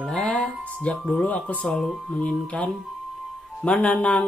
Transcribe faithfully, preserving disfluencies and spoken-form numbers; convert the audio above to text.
Sejak dulu aku selalu menginginkan menenang.